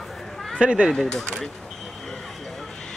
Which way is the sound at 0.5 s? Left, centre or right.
Right.